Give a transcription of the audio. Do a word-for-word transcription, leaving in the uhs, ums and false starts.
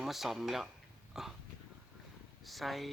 มาซ่อมแล้ว ใส่